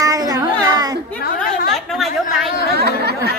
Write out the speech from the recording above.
Biết nói em đẹp đâu ai vỗ tay.